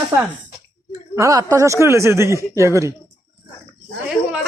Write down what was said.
আর আটটা শেষ করে লেছি, এদিকে ইয়ে করি।